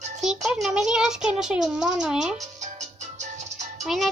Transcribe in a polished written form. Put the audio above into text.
Chicos, no me digas que no soy un mono, ¿eh? Bueno,